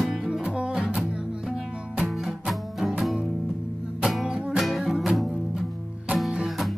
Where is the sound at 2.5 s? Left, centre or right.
Centre.